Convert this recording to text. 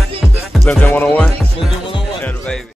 Slim Jim 101. Slim Jim 101. Baby.